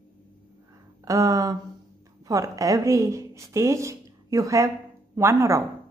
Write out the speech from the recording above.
For every stitch you have one row.